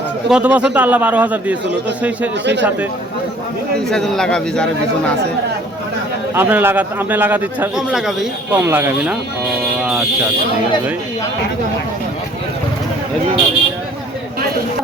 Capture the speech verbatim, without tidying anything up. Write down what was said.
গত বছর তো আল্লাহ বারো হাজার দিয়েছিল, তো সেই সেই- সেই সাথে তিন চারজন লাগাবি, যারা বিছানা আছে। আপনার লাগাতে আপনি লাগাতে ইচ্ছা কম লাগাবি। কম লাগাবি না? ও আচ্ছা আচ্ছা, ঠিক আছে ভাই।